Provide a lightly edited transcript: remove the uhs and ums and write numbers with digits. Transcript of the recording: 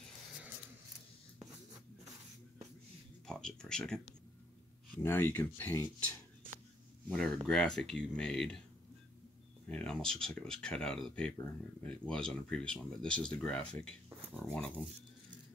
Pause it for a second. Now you can paint whatever graphic you made. And it almost looks like it was cut out of the paper. It was on the previous one, but this is the graphic, or one of them.